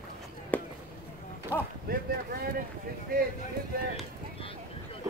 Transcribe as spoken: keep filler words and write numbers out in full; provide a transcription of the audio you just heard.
Live there, Brandon. Good pitch. Live there.